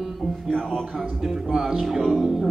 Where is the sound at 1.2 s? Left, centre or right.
Centre.